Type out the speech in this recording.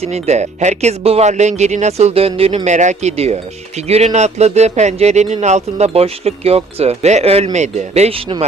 De. Herkes bu varlığın geri nasıl döndüğünü merak ediyor. Figürün atladığı pencerenin altında boşluk yoktu ve ölmedi. 5 numara.